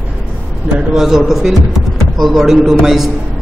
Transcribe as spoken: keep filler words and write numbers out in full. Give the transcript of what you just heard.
That was autofill according to my.